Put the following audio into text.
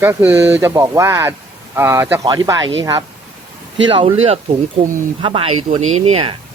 ก็คือจะบอกว่า จะขออธิบายอย่างนี้ครับ ที่เราเลือกถุงคลุมผ้าใบตัวนี้เนี่ย